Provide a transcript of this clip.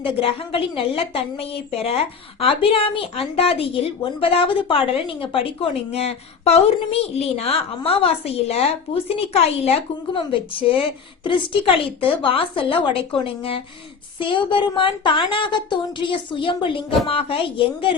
இந்த கிரகங்களின் நல்ல தன்மையை பெற அபிராமி அந்தாதியில் 9வது பாடலை நீங்க படிக்கணுங்க. பௌர்ணமி இல்லைனா அமாவாசையில பூசணிக்காயில குங்குமம் வச்சு திருஷ்டி கழித்து வாசல்ல உடைக்கணுங்க. சிவபெருமான் தானாக தோன்றிய சுயம்பு லிங்கமாக எங்க